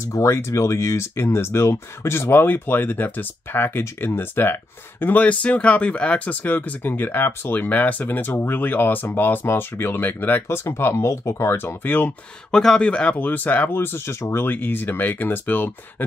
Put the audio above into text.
Great to be able to use in this build, which is why we play the Nephtis package in this deck. We can play a single copy of Access Code because it can get absolutely massive, and it's a really awesome boss monster to be able to make in the deck, plus can pop multiple cards on the field. One copy of Appaloosa. Appaloosa is just really easy to make in this build. And